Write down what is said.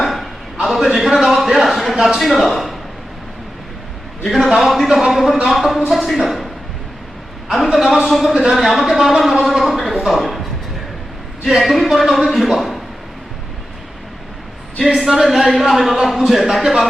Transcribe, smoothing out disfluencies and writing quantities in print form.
আদতে যেখানে দাওয়াত দেয়া সেখানে যাচ্ছেই না দাওয়াত, যেখানে দাওয়াত দিতে হবে ওখানে দাওয়াতটা পৌঁছাচ্ছেই না। আমি তো নামাজ সম্পর্কে জানি, আমাকে বারবার নামাজের কথা আপনাকে বলতে হবে না। যে একদমই পড়ে না ওকে কি বলে? যে ইসলামের লা ইলাহা ইল্লাল্লাহ বুঝে তাকে বারবার।